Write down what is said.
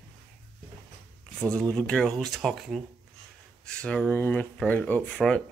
For the little girl who's talking. This is her room right up front.